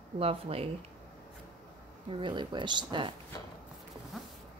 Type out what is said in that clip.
Lovely. I really wish that.